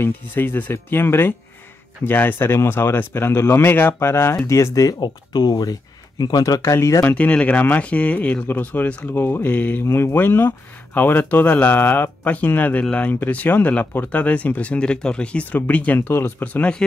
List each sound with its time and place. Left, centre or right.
0.0 s speech: left
4.8 s speech: left
6.6 s speech: left
7.1 s speech: centre